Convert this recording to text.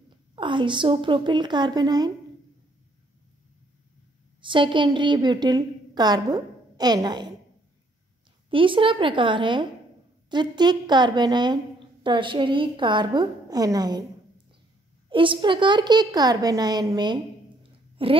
Isopropyl carbanion, secondary butyl carbanion. तीसरा प्रकार है तृतीयक कार्बेनायन, टर्शियरी कार्बएनायन। इस प्रकार के कार्बेनायन में।